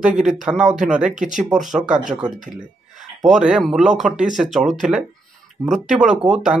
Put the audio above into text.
ଉଦୟଗିରି ଥାନା ଅଧୀନରେ କିଛି ବର୍ଷ କାର୍ଯ୍ୟ କରିଥିଲେ। ପରେ ମୂଲ ଖଟି ସେ ଚଳୁଥିଲେ। ମୃତ୍ୟୁ ବେଳକୁ।